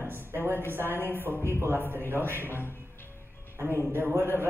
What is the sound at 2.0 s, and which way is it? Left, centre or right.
Speech, right.